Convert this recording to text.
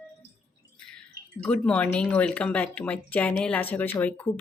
Good morning, welcome back to my channel. আশা করি সবাই খুব